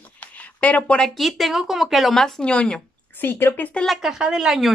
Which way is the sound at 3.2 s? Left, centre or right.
Left.